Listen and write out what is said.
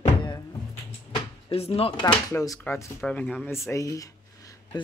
Yeah. It's not that close, to Birmingham. It's